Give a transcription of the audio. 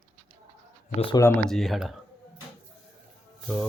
રસોડામાં જઈએ હેડા. તો.